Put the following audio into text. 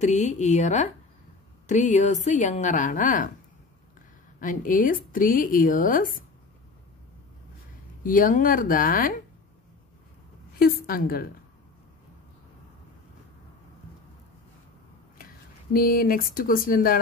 3 years younger ആണ്. And is 3 years younger than his uncle. ഇനി next question എന്താണ്?